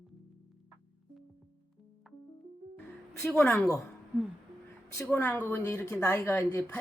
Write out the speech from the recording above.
피곤한 거. 피곤한 거고 이제 이렇게 나이가 이제.